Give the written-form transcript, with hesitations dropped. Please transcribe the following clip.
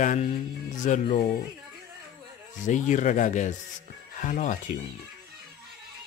ዘሎ ዘይረጋገጽ ሃለዋት እዩ።